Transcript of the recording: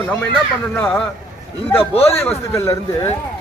நம்ம என்ன பண்ணணும்னா, இந்த போதை வஸ்துக்கள்ல இருந்து